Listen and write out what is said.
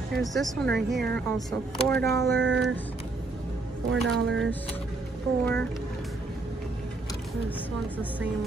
Here's this one right here, also $4, $4, $4. This one's the same.